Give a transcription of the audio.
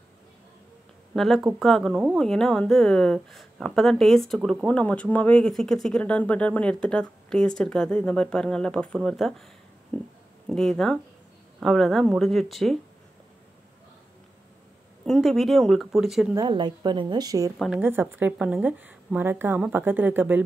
நல்லா குக் ஆகணும். ஏன்னா வந்து அப்போ தான் டேஸ்ட்டு கொடுக்கும். நம்ம சும்மாவே சீக்கிரம் சீக்கிரம் டர்ன் பண்ணி டர்ன் பண்ணி எடுத்துட்டா டேஸ்ட் இருக்காது. இந்த மாதிரி பாருங்கள், நல்லா பஃப்னு வருதா? இதே தான், அவ்வளோதான், முடிஞ்சிடுச்சு. இந்த வீடியோ உங்களுக்கு பிடிச்சிருந்தா லைக் பண்ணுங்கள், ஷேர் பண்ணுங்கள், சப்ஸ்கிரைப் பண்ணுங்கள். மறக்காமல் பக்கத்தில் இருக்க பெல்